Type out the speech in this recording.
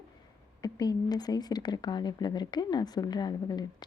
இப்போ இந்த சைஸ் இருக்கிற காலிஃப்ளவருக்கு நான் சொல்கிற அளவுகள் எடுத்து.